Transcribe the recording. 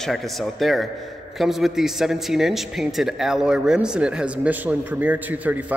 Check us out there. Comes with the 17-inch painted alloy rims, and it has Michelin Premier 235.